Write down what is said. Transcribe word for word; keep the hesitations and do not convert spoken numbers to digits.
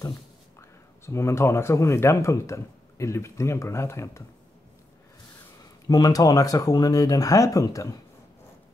Så momentana accelerationen i den punkten är lutningen på den här tangenten. Momentana accelerationen i den här punkten.